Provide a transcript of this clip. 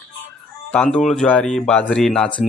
तांदूळ, ज्वारी, बाजरी, नाचणी.